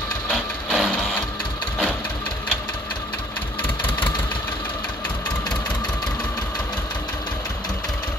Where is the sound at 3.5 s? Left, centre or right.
Left.